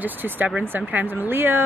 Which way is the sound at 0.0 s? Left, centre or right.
Right.